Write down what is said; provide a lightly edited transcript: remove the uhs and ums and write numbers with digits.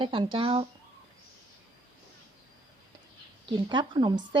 ด้วยกั๋นเจ้า กิ๋นกับขนมเส